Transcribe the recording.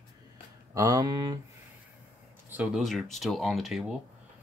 So those are still on the table.